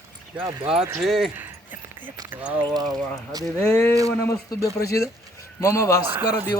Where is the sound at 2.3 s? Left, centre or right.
Centre.